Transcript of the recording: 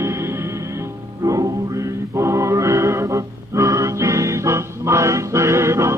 Glory forever to Jesus, my Savior.